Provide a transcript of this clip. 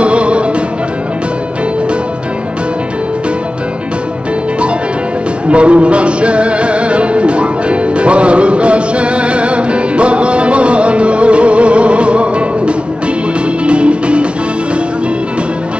Baruch Hashem, Baruch Hashem, Baruch.